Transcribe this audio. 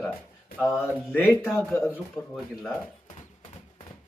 Late ಆಗಾದ್ರೂ ಪರವಾಗಿಲ್ಲ.